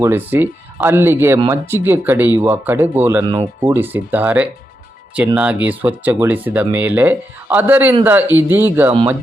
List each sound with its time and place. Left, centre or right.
0.0 s speech: centre